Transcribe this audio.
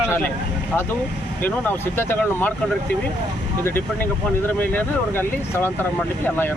ಶಾಲೆ ಅದು ಏನು ನಾವು ಸಿದ್ಧತೆಗಳನ್ನ ಮಾಡ್ಕೊಂಡಿರ್ತೀವಿ. ಇದು ಡಿಪೆಂಡಿಂಗ್ ಅಪಾನ್ ಇದ್ರ ಮೇಲೆ ಇವ್ರಿಗೆ ಅಲ್ಲಿ ಸ್ಥಳಾಂತರ ಮಾಡಲಿಕ್ಕೆ ಎಲ್ಲ.